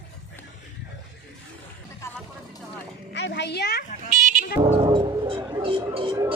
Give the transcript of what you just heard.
I ভাইয়া।